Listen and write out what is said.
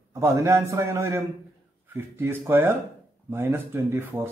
അപ്പൊ അതിന്റെ ആൻസർ എങ്ങനെ വരും? 50 square minus 24.